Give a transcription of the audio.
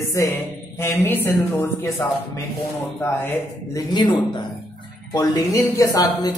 जैसे हेमीसेलुलोज के साथ में कौन होता है, लिग्निन होता है, और लिग्निन के साथ में।